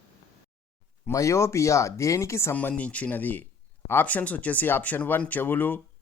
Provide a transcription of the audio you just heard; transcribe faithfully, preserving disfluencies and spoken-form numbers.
Myopia దేనికి సంబంధించినది? Options వచ్చేసి ఆప్షన్ వన్ చెవులు.